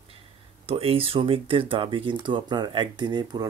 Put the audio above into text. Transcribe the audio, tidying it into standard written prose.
তো এই শ্রমিকদের দাবি কিন্তু আপনার একদিনে পূরণ।